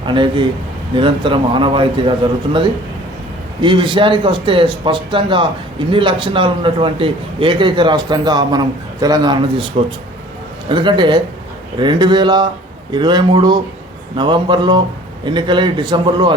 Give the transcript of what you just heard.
అనేది నిరంతరం ఆనవాయితీగా జరుగుతున్నది. ఈ విషయానికి వస్తే స్పష్టంగా ఇన్ని లక్షణాలు ఉన్నటువంటి ఏకైక రాష్ట్రంగా మనం తెలంగాణను తీసుకోవచ్చు. ఎందుకంటే 2023 నవంబర్లో ఎన్నికలై డిసెంబర్లో.